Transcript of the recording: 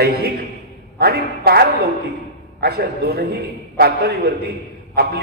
ऐहिक आणि पारलौकिक अशा दोनही पातळीवरती आपली.